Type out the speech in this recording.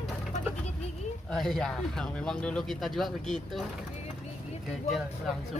Suka digigit-gigit. Oh iya, memang dulu kita juga begitu. Gigit-gigit. Gegel langsung.